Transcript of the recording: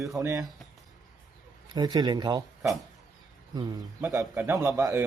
เขาแน่ เออชื่อเล่นเขา ครับ อืม มันก็ยอมรับว่าเออ